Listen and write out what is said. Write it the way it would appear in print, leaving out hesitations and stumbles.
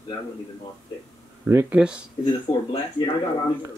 I wasn't even on today. Rickus? Is it a four blast? Yeah, I got on.